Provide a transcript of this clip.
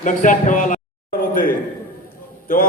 लक्षात ठेवा. होते तेव्हा.